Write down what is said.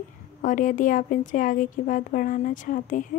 और यदि आप इनसे आगे की बात बढ़ाना चाहते हैं।